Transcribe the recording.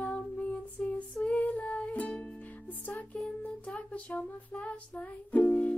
Around me and see a sweet life. I'm stuck in the dark, but you're my flashlight.